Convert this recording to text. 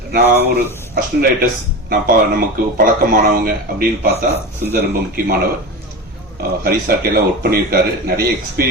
நான் ஒரு assistant writers, நமக்கு பழக்கமானவங்க அப்படின்னு பார்த்தா சுந்தர் ரொம்ப முக்கியமானவர். ஹரிசாட்டெல்லாம் ஒர்க் பண்ணியிருக்காரு, நிறைய எக்ஸ்பீரியன்ஸ்.